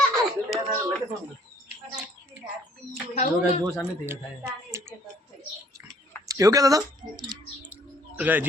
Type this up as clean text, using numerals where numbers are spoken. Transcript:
જો ગાઈસ, જો સામે તૈયાર થાય. એવું કહેતા હતા. તો ગાઈસ.